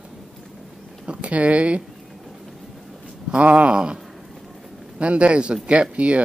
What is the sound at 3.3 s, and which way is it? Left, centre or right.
Speech, right.